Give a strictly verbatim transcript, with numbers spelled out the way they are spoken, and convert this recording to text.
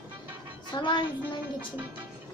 Salağın yüzünden geçemedim.